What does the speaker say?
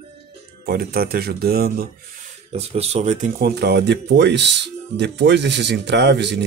Pode estar te ajudando. Essa pessoa vai te encontrar. Ó, depois desses entraves.